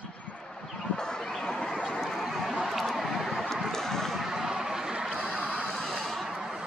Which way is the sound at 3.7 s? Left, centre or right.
Centre.